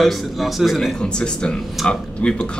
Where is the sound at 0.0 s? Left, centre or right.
Centre.